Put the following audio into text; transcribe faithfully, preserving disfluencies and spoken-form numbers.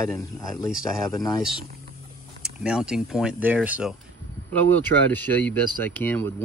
And at least I have a nice mounting point there. So, but I will try to show you best I can with